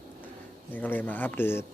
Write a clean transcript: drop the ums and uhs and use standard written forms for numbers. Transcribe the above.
นี่ก็เลยมาอัปเดต